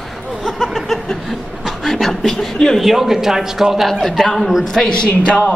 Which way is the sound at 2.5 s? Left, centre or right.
Centre.